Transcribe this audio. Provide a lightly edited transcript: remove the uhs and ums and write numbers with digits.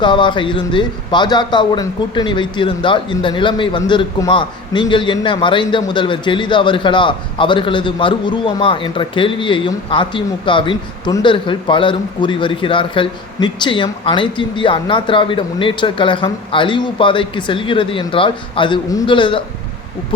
வாக இருந்து பாஜகவுடன் கூட்டணி வைத்திருந்தால் இந்த நிலைமை வந்திருக்குமா? நீங்கள் என்ன மறைந்த முதல்வர் ஜெயலலிதா அவர்களா? அவர்களது மறு உருவமா என்ற கேள்வியையும் அதிமுகவின் தொண்டர்கள் பலரும் கூறி வருகிறார்கள். நிச்சயம் அனைத்திந்திய அண்ணா திராவிட முன்னேற்றக் கழகம் அழிவு பாதைக்கு செல்கிறது என்றால் அது உங்களது.